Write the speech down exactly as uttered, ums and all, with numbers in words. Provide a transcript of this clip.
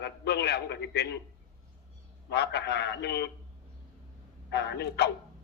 เบื้องแล้วมันก็สิเป็น หมากะหาหนึ่ง หาหนึ่งเก้า